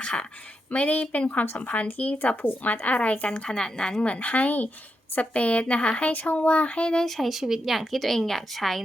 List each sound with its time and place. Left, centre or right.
0.0 s speech: centre
0.7 s a child's voice: left
3.5 s a child's voice: centre
6.9 s a woman's voice: centre